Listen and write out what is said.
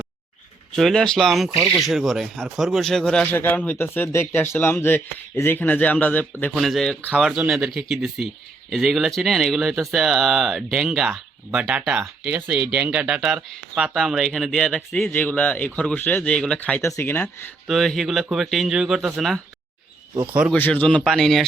চলে আসলাম খরগোশের ঘরে। আর খরগোশের ঘরে আসার কারণ হইতাছে, দেখতে আসছিলাম যে এই যে এখানে যে আমরা যে দেখুন এই যে খাওয়ার জন্য এদেরকে কি দিছি, এই যে এগুলা চিনেন, এগুলো হইতাছে ডেঙ্গা বা ডাটা, ঠিক আছে। এই ডেঙ্গা ডাটার পাতা আমরা এখানে দিয়ে রাখছি, যেগুলা এই খরগোশে যে এগুলা খাইতাছে কিনা, তো এগুলা খুব একটা এনজয় করতেছে না। তো খরগোশের জন্য পানি নিয়ে।